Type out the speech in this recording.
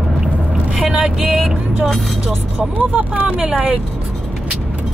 Henna gig just come over for me like.